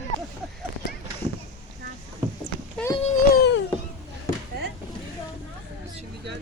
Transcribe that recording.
Şimdi gel.